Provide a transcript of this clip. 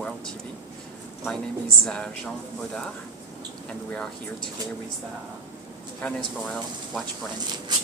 World TV. My name is Jean Baudard, and we are here today with Ernest Borel watch brand.